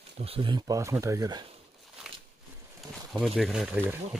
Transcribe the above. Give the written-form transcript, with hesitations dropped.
दोस्तों यहीं पास में टाइगर है, हमें देख रहा है टाइगर।